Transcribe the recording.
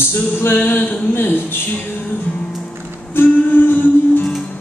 So glad I met you. Ooh.